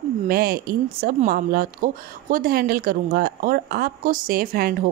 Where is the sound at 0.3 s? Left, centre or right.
Right.